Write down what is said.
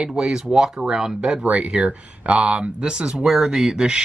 Sideways walk around bed right here. This is where the